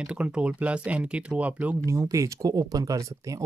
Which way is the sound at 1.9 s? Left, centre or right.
Right.